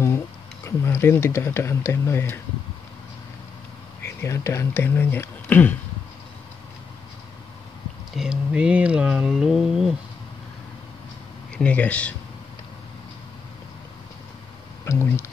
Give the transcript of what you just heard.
Kemarin tidak ada antena ya. Ini ada antenanya. Ini lalu ini guys,